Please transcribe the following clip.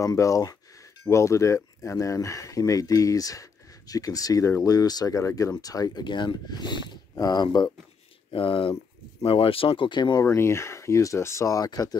Dumbbell, welded it, and then he made these. As you can see, they're loose. I gotta get them tight again. But my wife's uncle came over and he used a saw, cut